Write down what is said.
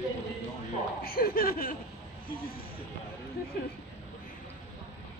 You could just get louder.